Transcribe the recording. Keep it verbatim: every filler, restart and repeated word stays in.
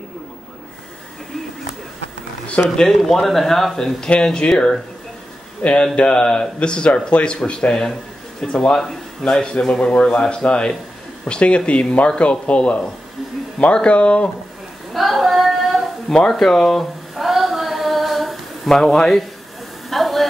So day one and a half in Tangier, and uh, this is our place we're staying. It's a lot nicer than when we were last night. We're staying at the Marco Polo. Marco! Hello! Marco! Hello! My wife. Hello!